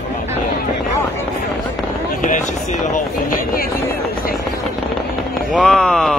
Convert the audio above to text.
From up here. You can actually see the whole thing. Wow.